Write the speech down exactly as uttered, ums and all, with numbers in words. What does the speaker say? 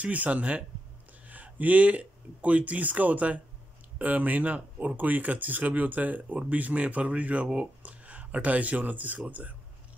ईस्वी सन है, ये कोई तीस का होता है महीना और कोई इकतीस का भी होता है, और बीच में फरवरी जो है वो अट्ठाईस या उनतीस का होता है।